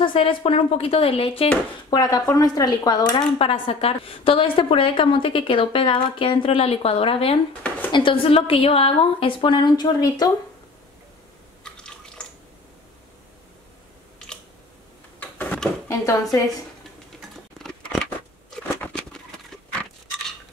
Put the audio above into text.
A hacer es poner un poquito de leche por acá por nuestra licuadora para sacar todo este puré de camote que quedó pegado aquí adentro de la licuadora, vean. Entonces lo que yo hago es poner un chorrito. Entonces